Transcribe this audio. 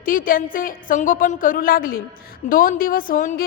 ती त्यांचे संगोपन करू लागली. 2 दिवस होऊन गेले.